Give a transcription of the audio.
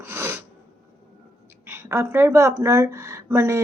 আপনার বা আপনার মানে।